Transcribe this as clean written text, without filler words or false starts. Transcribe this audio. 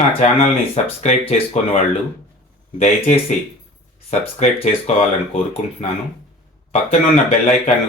నా ఛానల్ని సబ్స్క్రైబ్ చేసుకోని వాళ్ళు దయచేసి సబ్స్క్రైబ్ చేసుకోవాలని కోరుకుంటున్నాను. పక్కనున్న బెల్ ఐకాన్ని.